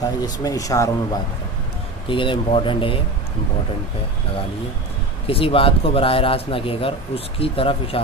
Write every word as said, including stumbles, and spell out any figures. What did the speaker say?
है जिसमें इशारों में बात करें, ठीक है। तो इम्पोर्टेंट है ये, इम्पोर्टेंट पे लगा लीजिए। किसी बात को बराह रास्त न कहकर उसकी तरफ इशारा।